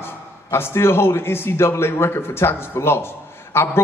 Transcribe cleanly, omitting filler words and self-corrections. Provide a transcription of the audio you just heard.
I still hold the NCAA record for tackles for loss. I broke